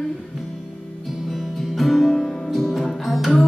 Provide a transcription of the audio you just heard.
I do.